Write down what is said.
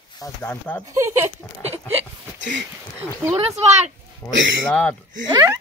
जाणतात. Forest what? Forest.